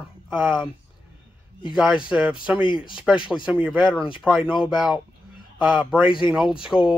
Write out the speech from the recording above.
You guys, some of you, especially some of your veterans, probably know about brazing old school.